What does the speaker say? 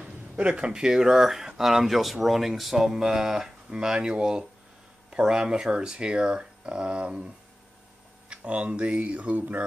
With a computer, and I'm just running some manual parameters here on the Huebner